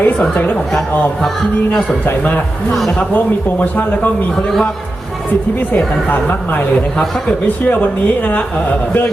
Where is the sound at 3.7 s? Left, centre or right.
Left.